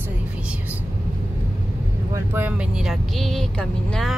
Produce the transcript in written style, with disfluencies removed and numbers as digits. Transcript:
Edificios. Igual pueden venir aquí, caminar.